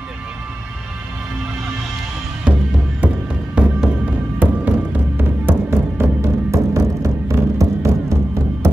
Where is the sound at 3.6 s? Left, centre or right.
Centre; by 6.1 s right.